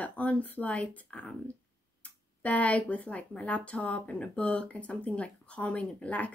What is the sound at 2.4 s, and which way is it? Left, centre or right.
Speech, left.